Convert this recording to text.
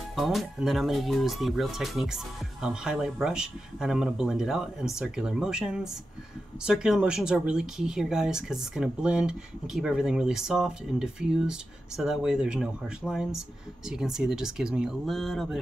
bone, and then I'm going to use the Real Techniques highlight brush, and I'm going to blend it out in circular motions. Circular motions are really key here, guys, because it's going to blend and keep everything really soft and diffused, so that way there's no harsh lines. So you can see that just gives me a little bit of